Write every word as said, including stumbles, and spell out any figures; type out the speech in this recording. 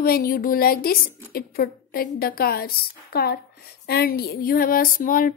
When you do like this, it protect the cars car. And you have a small.